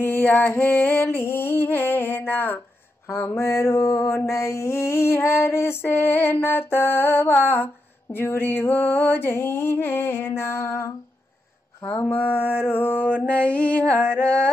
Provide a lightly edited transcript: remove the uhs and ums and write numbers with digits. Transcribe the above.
बियाहेली है ना। हमरो नैहर से नतवा जुड़ी हो जई है ना। हमरो नैहर।